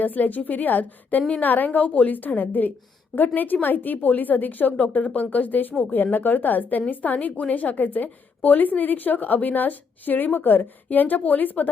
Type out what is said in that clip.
असल्याची फिर्याद त्यांनी नारायणगाव पोलीस ठाण्यात दिली. घटनेची माहिती पोलीस अधीक्षक डॉक्टर पंकज देशमुख यांना कळताच त्यांनी स्थानिक गुन्हे शाखेचे पोलीस निरीक्षक अविनाश शिळीमकर यांच्या पोलीस पथकात.